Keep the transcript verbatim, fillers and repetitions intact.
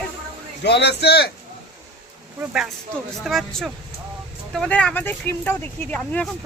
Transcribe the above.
জল এসছে। পুরো ব্যস্ত, বুঝতে পারছো? তোমাদের আমাদের ক্রিমটাও দেখিয়ে দিই। আমিও এখন।